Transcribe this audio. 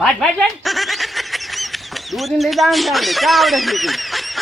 ભાઈ ભાઈ ભાઈ. દૂધીને લઈ જવાનું છે આપણે. ક્યાં આવડે છે?